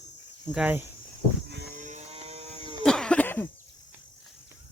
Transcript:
ગાય.